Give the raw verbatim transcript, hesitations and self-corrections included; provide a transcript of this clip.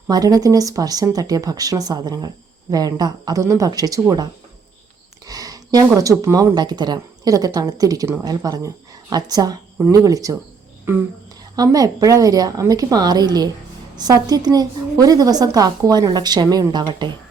മരണത്തിന്റെ സ്പർശം തട്ടിയ ഭക്ഷണ സാധനങ്ങൾ. വേണ്ട, അതൊന്നും ഭക്ഷിച്ചുകൂടാ. ഞാൻ കുറച്ച് ഉപ്പുമാവ് ഉണ്ടാക്കിത്തരാം. ഇതൊക്കെ തണുത്തിരിക്കുന്നു, അയാൾ പറഞ്ഞു. അച്ഛാ, ഉണ്ണി വിളിച്ചു. ഉം. അമ്മ എപ്പോഴാ വരിക? അമ്മയ്ക്ക് മാറിയില്ലേ? സത്യത്തിന് ഒരു ദിവസം കാക്കുവാനുള്ള ക്ഷമയുണ്ടാവട്ടെ.